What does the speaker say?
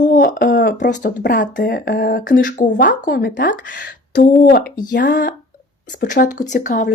Просто брати книжку у вакуумі, так, то я спочатку цікавлюся.